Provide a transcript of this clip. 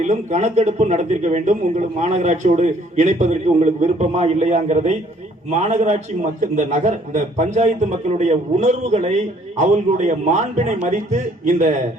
கணக்கெடுப்பு நடத்திருக்க வேண்டும். உங்களுக்கு மாநகராட்சியோடு இணைப்பதற்கு உங்களுக்கு விருப்பமா இல்லையாங்கிறதை மாநகராட்சி மக்கள், இந்த பஞ்சாயத்து மக்களுடைய உணர்வுகளை, அவர்களுடைய மாண்பினை மதித்து இந்த